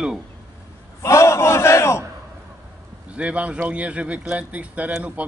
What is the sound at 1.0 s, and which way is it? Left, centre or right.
A man's voice, left.